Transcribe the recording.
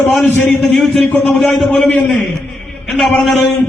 ബാലുശ്ശേരി ഇന്ന് ജീവിച്ചിരിക്കുന്ന മുജാഹിദ് മൗലവിയല്ലേ? എന്താ പറഞ്ഞത്?